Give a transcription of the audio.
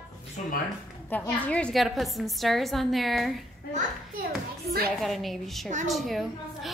This one mine? That one's yours. You got to put some stars on there. See, I got a navy shirt too.